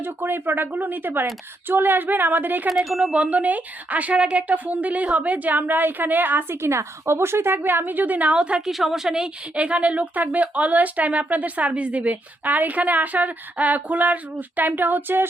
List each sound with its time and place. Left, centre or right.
0.0 s a woman's voice: right
2.6 s speech: centre
3.2 s a woman's voice: right
8.7 s a woman's voice: centre; by 15.3 s right